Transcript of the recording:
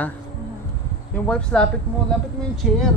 Yung wipes, lapit mo. Lapit mo yung chair.